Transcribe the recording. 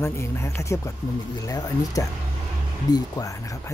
นั่นเองนะฮะถ้าเทียบกับนมอย่างอื่นแล้ว อันนี้จะ ดีกว่านะครับ